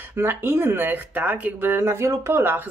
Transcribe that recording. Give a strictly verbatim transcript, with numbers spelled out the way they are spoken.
Na innych, tak, jakby na wielu polach.